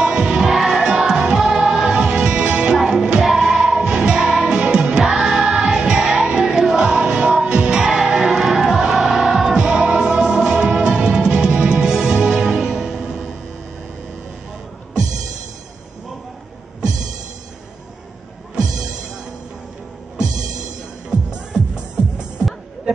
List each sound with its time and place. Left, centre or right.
0.0 s music: centre